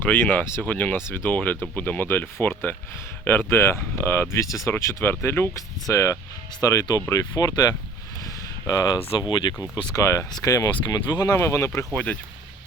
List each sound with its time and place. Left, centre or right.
0.1 s speech: left
0.9 s speech: left
8.2 s a sound: left
9.3 s speech: left
9.9 s speech: left
11.3 s speech: left